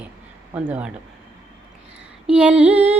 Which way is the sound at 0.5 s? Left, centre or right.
Centre.